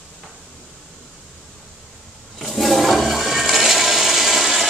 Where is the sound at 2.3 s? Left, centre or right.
Centre.